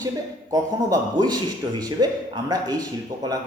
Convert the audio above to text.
হিসেবে, কখনো বা বৈশিষ্ট্য হিসেবে আমরা এই শিল্পকলা।